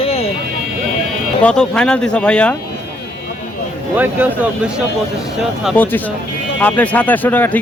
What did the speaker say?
কত ফাইনাল দিছ ভাইয়া? ওই কেউ 2400, 2500। 25। আপনি 2700 টাকা ঠিক।